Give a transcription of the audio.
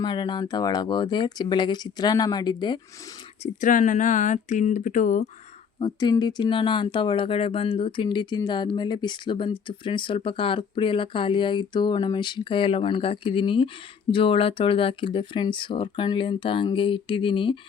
ಮಾಡೋಣ ಅಂತ ಒಳಗೋದೆ. ಬೆಳಗ್ಗೆ ಚಿತ್ರಾನ್ನ ಮಾಡಿದ್ದೆ. ಚಿತ್ರಾನ್ನನ ತಿಂದ್ಬಿಟ್ಟು ತಿಂಡಿ ತಿನ್ನೋಣ ಅಂತ ಒಳಗಡೆ ಬಂದು ತಿಂಡಿ ತಿಂದಾದಮೇಲೆ ಬಿಸಿಲು ಬಂದಿತ್ತು ಫ್ರೆಂಡ್ಸ್. ಸ್ವಲ್ಪ ಖಾರದ ಪುಡಿ ಎಲ್ಲ ಖಾಲಿಯಾಗಿತ್ತು, ಒಣಮೆಣ್ಸಿನ್ಕಾಯಿ ಎಲ್ಲ ಒಣಗಾಕಿದ್ದೀನಿ, ಜೋಳ ತೊಳೆದು ಹಾಕಿದ್ದೆ ಫ್ರೆಂಡ್ಸ್, ಹೊರ್ಕಂಡ್ಲಿ ಅಂತ ಹಂಗೆ ಇಟ್ಟಿದ್ದೀನಿ.